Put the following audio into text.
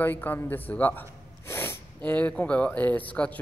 外観ですが、今回は、スカチ。